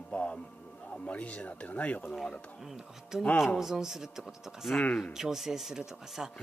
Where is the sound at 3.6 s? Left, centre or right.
Centre.